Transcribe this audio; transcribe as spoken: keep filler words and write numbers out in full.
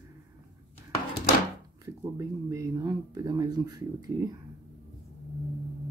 Ficou bem no meio, não? Vou pegar mais um fio aqui.